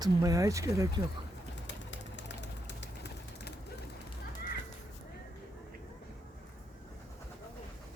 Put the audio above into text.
Tınmaya hiç gerek yok.